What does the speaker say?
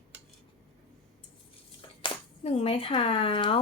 หนึ่งไม้เท้า